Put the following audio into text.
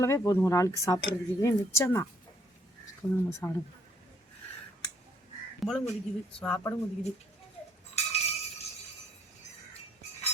போதும் ஒரு ஆளுக்கு சாப்பிட்றதுக்கு. இதுவே மிச்சம் தான். கொஞ்சம் நம்ம சாப்பிடுவோம். ரொம்பவும் கொதிக்குது, சாப்பாடும் கொதிக்குது.